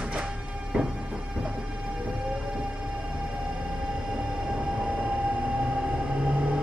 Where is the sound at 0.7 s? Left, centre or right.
Right.